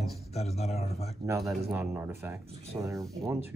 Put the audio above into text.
That is not an artifact. No, that is not an artifact. So they're 1, 2,